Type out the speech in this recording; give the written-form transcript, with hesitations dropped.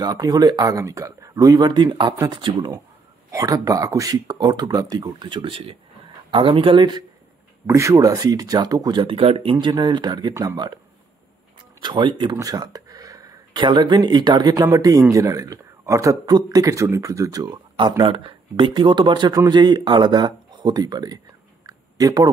আপনি হলে আগামীকাল রবিবার দিন আপনাদের জীবনেও হঠাৎ বা আকস্মিক অর্থপ্রাপ্তি ঘটতে চলেছে। আগামীকালের বৃষ রাশির জাতক ও জাতিকার in general target number 6 এবং 7। খেয়াল রাখবেন, এই টার্গেট নাম্বারটি ইন জেনারেল, অর্থাৎ প্রত্যেকের জন্যই প্রযোজ্য। আপনার ব্যক্তিগত বার্চাট অনুযায়ী আলাদা হতেই পারে। এরপর।